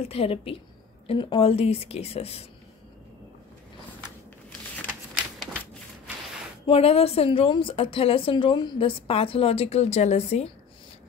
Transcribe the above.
Therapy in all these cases. What are the syndromes? Othello syndrome, this pathological jealousy.